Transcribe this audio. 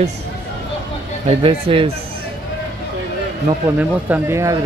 Hay veces nos ponemos también.